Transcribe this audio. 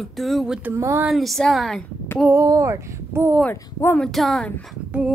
Through with the money sign. Board, board, one more time. Board.